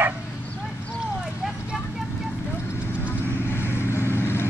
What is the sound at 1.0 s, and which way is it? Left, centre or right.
Clip-clop, centre.